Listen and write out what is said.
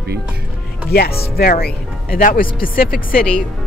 Beach? Yes, very. And that was Pacific City.